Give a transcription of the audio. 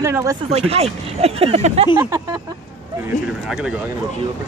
And Alyssa's like, hi. I gotta go pee real quick.